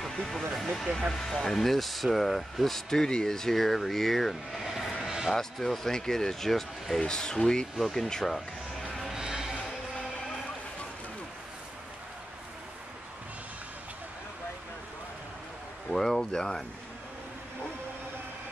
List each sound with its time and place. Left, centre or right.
0.2 s speech: centre
5.0 s vehicle: centre
5.3 s speech: centre
7.8 s speech: centre
9.1 s music: centre
15.9 s speech: centre